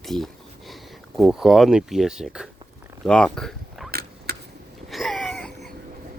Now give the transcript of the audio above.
Ty kochany piesek. Tak.